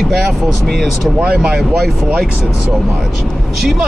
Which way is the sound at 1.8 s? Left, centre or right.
Centre.